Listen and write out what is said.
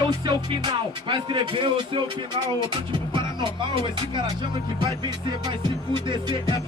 O seu final. Vai escrever o seu final, eu tô tipo paranormal. Esse cara achando que vai vencer, vai se fuder, cê é.